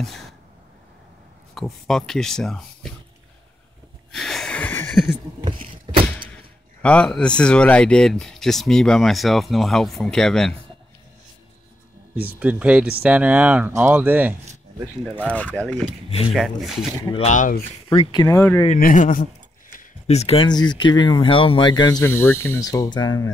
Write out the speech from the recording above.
Go fuck yourself. Well, this is what I did. Just me by myself, no help from Kevin. He's been paid to stand around all day. Listen to Lyle belly aching. Look at me. Lyle's freaking out right now. His gun's he's giving him hell. My gun's been working this whole time, man.